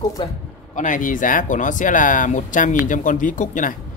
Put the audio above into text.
Cúc đây. Con này thì giá của nó sẽ là 100.000 cho con ví cúc như này.